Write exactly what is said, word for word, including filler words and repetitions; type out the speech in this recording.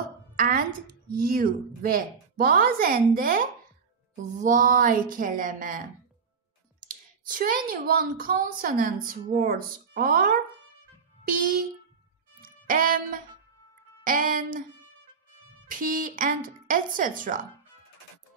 And U ve bazen de Y kelime. twenty-one consonant words are B, M, N, P and et cetera.